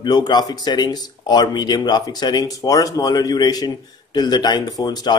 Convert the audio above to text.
low graphic settings or medium graphic settings for a smaller duration till the time the phone starts.